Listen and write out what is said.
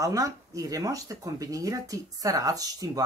Jer je možete kombinirati sa različitim bojama.